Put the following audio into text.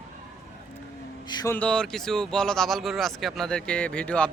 সুন্দর কিছু বলদ আবাল গরুর আজকে আপনাদেরকে ভিডিও।